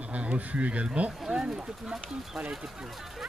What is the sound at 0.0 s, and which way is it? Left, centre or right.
Speech, right.